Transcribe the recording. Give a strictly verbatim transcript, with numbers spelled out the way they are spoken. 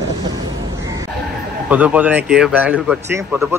పొద్దు పొద్దునే కేవ్ బెంగళూరుకి వచ్చి పొద్దు.